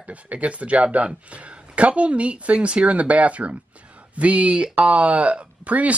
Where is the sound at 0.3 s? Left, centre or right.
Right.